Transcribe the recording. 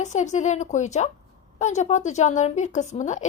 Sebzelerini koyacağım. Önce patlıcanların bir kısmını